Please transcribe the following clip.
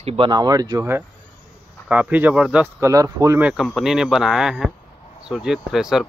की बनावट जो है काफ़ी ज़बरदस्त कलरफुल में कंपनी ने बनाया है सुरजीत थ्रेसर।